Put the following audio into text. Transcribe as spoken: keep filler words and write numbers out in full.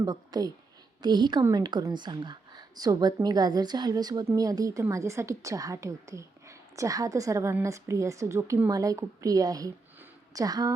बघतोय तेही कमेंट करून सांगा. सोबत मी गाजरच्या हलव्यासोबत मी आधी इथं माझ्यासाठी चहा ठेवते. चहा तर सर्वांनाच प्रिय असतो, जो की मलाही खूप प्रिय आहे चहा.